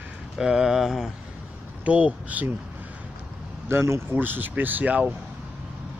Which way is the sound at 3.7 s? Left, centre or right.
Right.